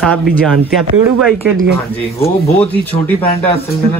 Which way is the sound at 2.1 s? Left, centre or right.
Centre.